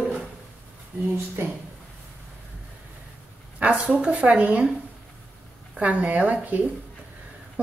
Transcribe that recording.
A gente tem açúcar, farinha, canela aqui.